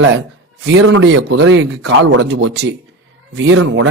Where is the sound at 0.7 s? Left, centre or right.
Right.